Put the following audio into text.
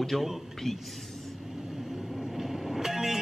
Peace.